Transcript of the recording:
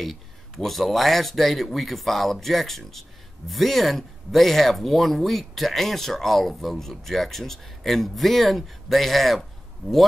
was the last day that we could file objections. Then they have 1 week to answer all of those objections, and then they have 1